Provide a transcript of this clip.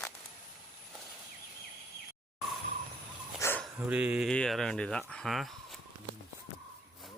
அப்படியே ஏற வேண்டியதுதான். ஆ.